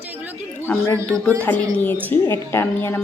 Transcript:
আমরা দুটো থালি নিয়েছি, একটা আমি আর।